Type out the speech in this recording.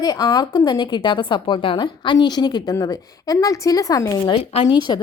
ആർക്കും തന്നെ കിട്ടാത്ത സപ്പോർട്ടാണ് അനീഷിന് കിട്ടുന്നത്. എന്നാൽ ചില സമയങ്ങളിൽ അനീഷ് അത്